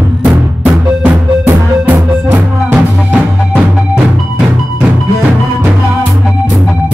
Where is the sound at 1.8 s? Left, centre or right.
Centre.